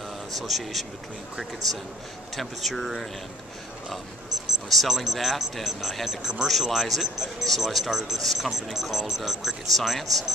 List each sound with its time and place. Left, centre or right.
0.4 s speech: centre
2.3 s speech: centre
4.6 s speech: centre